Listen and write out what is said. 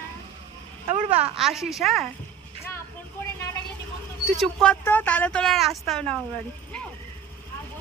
অপূর্বা আসিস। হ্যাঁ, তুই চুপ কর তো, তাহলে তোর আর আসতে হবে না আমার বাড়ি।